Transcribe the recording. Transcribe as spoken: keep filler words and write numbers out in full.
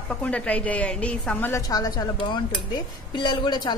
తప్పకుండా ట్రై చేయండి. ఈ సమ్మర్లో చాలా చాలా బాగుంటుంది. పిల్లలు కూడా చాలా.